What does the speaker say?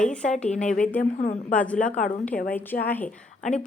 आईसाठी नैवेद्य म्हणून बाजूला काढून ठेवायची आहे आणि.